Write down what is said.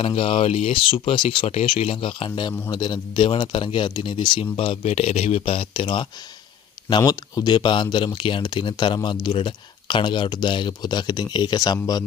තරඟාවලියේ super 6 වටේ ශ්‍රී ලංකා කණ්ඩායම මුහුණ දෙන දෙවන තරඟය අද දිනේදී සිම්බාබ්වේට එරෙහිව පැවැත්වෙනවා. නමුත් උදේ පාන්දරම කියන්න තියෙන තරමක් දුරට කනගාටුදායක පුවතක්. ඉතින් ඒක සම්බන්ධ.